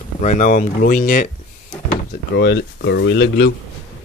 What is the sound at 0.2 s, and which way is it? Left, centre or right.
Speech, left.